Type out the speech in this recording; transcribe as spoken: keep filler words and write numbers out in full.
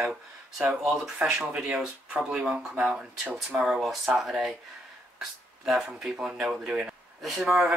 So all the professional videos probably won't come out until tomorrow or Saturday, because they're from people who know what they're doing. This is more of a